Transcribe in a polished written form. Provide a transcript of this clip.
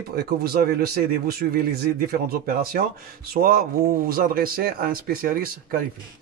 Et que vous avez le CD, vous suivez les différentes opérations, soit vous vous adressez à un spécialiste qualifié.